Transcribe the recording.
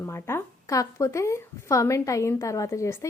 అనమాట. కాకపోతే ఫర్మెంట్ అయిన తర్వాత చేస్తే.